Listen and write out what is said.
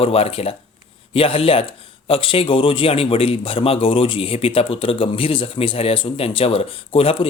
वार केला. या हल्ल्यात अक्षय गौरोजी आणि वडील भरमा गौरोजी हे पितापुत्र गंभीर जखमी झाले असून त्यांच्यावर कोल्हापूर.